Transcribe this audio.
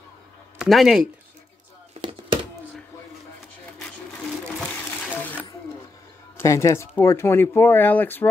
9-8. Fantastic 424, Alex